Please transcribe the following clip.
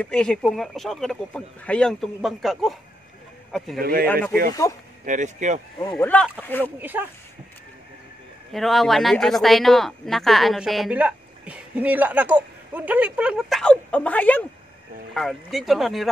Isip ko nga, saan ka na ko paghayang tong bangka ko? At tinalian ako dito. Rescue. Oh, wala. Ako lang isa. Pero awa ng Diyos tayo, no, naka ano din. sa Kabila. Hinila na ko. Oh, dali pa lang mataob. Ang mahayang. Ah, dito na nira.